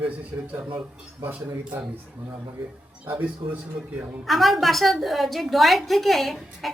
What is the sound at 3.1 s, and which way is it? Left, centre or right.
Speech, right.